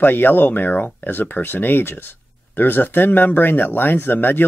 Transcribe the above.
By yellow marrow as a person ages. There is a thin membrane that lines the medullary.